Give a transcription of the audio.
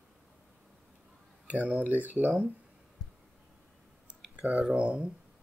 কেন লিখলাম? কারণ